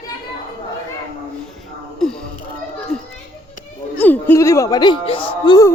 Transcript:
ওরে বাবা রে।